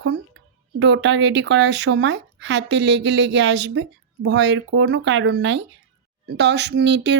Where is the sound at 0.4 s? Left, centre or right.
Right.